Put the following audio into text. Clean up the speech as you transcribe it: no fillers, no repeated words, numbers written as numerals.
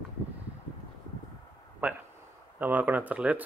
Bueno, vamos a conectarle esto.